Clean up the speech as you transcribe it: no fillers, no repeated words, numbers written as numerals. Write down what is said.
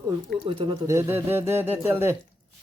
ওই তো না তো। দে দে দে দে দে, তেল দে।